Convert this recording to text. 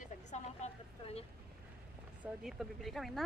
So, dito bibili kami ng